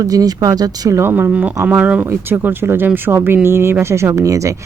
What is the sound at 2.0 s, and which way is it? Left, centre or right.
Speech, right.